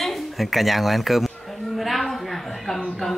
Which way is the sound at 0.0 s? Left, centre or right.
Centre.